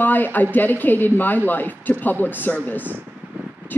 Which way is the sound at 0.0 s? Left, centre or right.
Left.